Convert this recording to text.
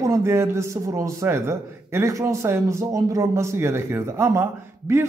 Bunun değerli 0 olsaydı elektron sayımızda 11 olması gerekirdi. Ama bir